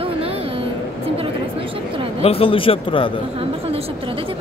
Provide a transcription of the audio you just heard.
Uni temperaturasini ushlab turadi. Bir xilda ushlab turadi. Aha, bir xilda ushlab turadi.